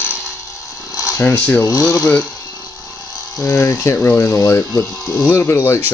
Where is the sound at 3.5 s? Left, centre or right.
Left.